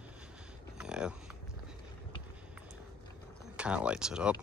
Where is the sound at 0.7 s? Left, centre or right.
Centre.